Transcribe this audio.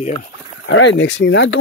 All right, Nixie, you're not going.